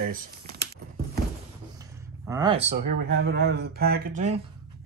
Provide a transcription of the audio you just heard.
All right, so here we have it out of the packaging.